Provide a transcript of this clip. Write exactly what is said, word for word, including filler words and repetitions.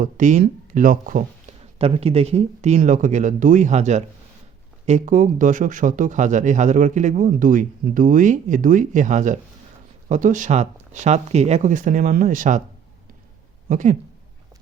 তিন লক্ষ। তারপর কি দেখি, তিন লক্ষ গেল, দুই হাজার, একক দশক শতক হাজার, এই হাজার করে কি লিখবো? দুই, দুই এ দুই এ হাজার, কত? সাত। সাত কি একক স্থানীয় মান নয়? সাত। ওকে।